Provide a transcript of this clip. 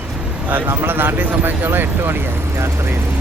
നമ്മളെ നാട്ടിൽ സംബന്ധിച്ചോളം 8 മണിയായി രാത്രിയിൽ.